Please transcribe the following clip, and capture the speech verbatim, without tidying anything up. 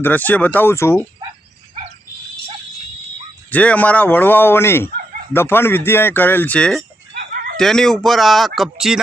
દ્રશ્ય બતાવું છું, જે અમારા વડવાઓની દફન વિધિ અહીં કરેલ છે. તેની ઉપર આ કપચીના.